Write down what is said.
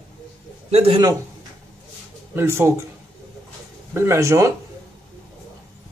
ندهنو من الفوق بالمعجون.